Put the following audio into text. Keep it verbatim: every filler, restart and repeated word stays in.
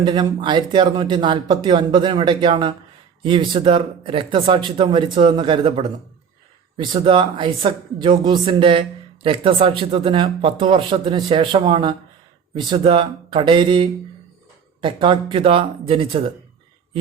രണ്ടിനും ആയിരത്തി അറുന്നൂറ്റി നാൽപ്പത്തി ഒൻപതിനും ഇടയ്ക്കാണ് ഈ വിശുദ്ധർ രക്തസാക്ഷിത്വം വരിച്ചതെന്ന് കരുതപ്പെടുന്നു. വിശുദ്ധ ഐസക് ജോഗൂസിന്റെ രക്തസാക്ഷിത്വത്തിന് പത്തു വർഷത്തിന് ശേഷമാണ് വിശുദ്ധ കടേരി ടെക്കാക്യുത ജനിച്ചത്.